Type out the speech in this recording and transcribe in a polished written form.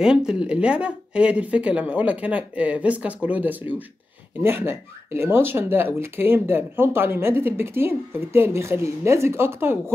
فهمت اللعبة؟ هي دي الفكرة لما أقول لك هنا viscous colloidal solution، ان إحنا ال emulsion ده أو الكريم ده بنحط عليه مادة البكتين، فبالتالي بيخليه لزج أكتر.